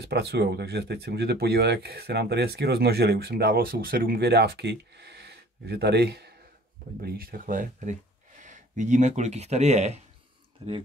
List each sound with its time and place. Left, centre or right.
0.0 s speech: right